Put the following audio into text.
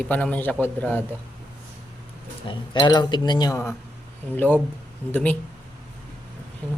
Hindi pa naman siya kwadrado. Ayan. Kaya lang tignan nyo, yung loob, yung dumi. Ayan.